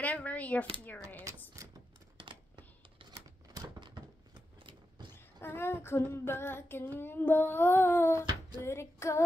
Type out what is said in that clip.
Whatever your fear is. I couldn't back anymore. Let it go.